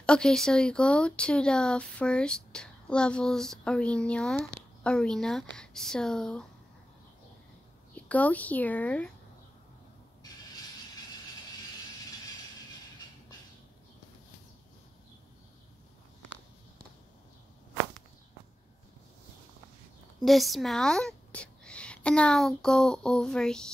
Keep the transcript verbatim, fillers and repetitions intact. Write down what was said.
Okay, so you go to the first level's arena, arena. So you go here, dismount, and now go over